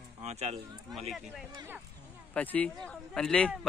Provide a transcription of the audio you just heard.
હા, ચાલ, મળી ગયું. પછી અને લે.